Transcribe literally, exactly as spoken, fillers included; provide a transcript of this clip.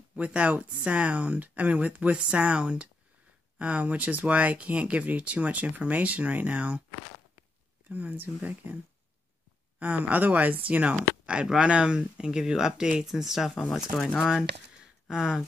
without sound. I mean, with, with sound, um, which is why I can't give you too much information right now. Come on, zoom back in. Um, otherwise, you know, I'd run them and give you updates and stuff on what's going on. Uh,